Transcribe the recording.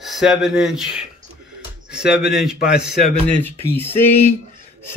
7-inch by 7-inch PC.